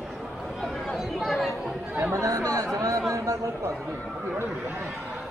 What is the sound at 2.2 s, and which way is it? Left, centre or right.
Chatter, right.